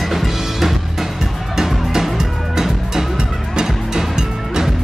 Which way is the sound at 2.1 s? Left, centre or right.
Centre.